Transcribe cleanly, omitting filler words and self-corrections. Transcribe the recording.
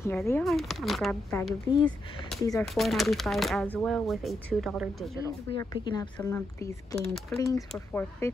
Here they are. I'm gonna grab a bag of these. These are $4.95 as well with a $2 digital. We are picking up some of these Gain Flings for $4.50.